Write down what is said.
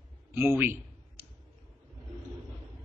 Movie.